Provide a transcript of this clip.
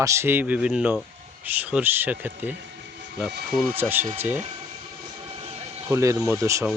পাশেই বিভিন্ন সরিষা খেতে বা ফুল চাষে যে ফুলের মধু।